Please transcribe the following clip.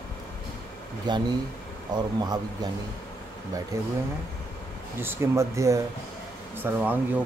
ज्ञानी और महाविज्ञानी बैठे हुए हैं, जिसके मध्य सर्वांग योग।